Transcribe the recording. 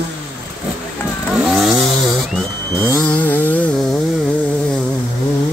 (no speech)